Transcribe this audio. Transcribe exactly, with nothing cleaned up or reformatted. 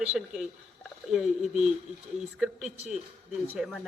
కి ఇది ఈ స్క్రిప్ట్ ఇచ్చి దీన్ని చేయమన్నారు.